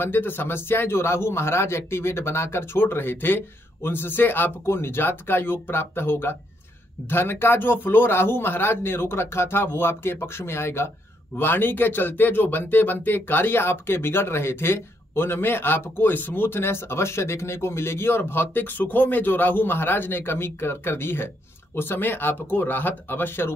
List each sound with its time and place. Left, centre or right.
0.0 s speech: left